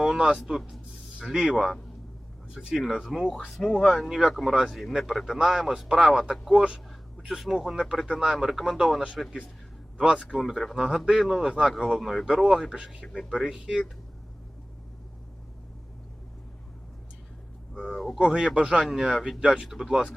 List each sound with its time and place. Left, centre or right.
0.0 s music: centre
0.3 s a man's voice: centre
10.3 s a man's voice: centre
17.8 s a man's voice: centre
18.2 s a man's voice: centre